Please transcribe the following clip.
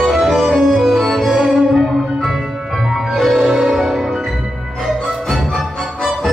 (no speech)